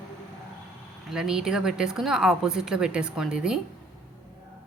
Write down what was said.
ఇలా నీట్గా పెట్టేసుకుని ఆపోజిట్లో పెట్టేసుకోండి ఇది.